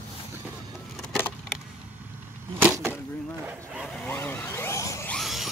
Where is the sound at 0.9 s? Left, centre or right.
Centre.